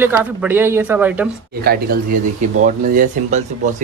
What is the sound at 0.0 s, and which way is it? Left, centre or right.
Speech, centre.